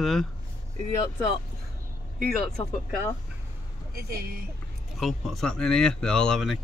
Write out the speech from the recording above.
Is he on top? He's on top up car. Is he? Oh, what's happening here? They're all having a